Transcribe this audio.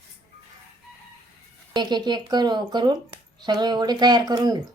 एक एक एक करून सगळे वडे तयार करून घेऊ.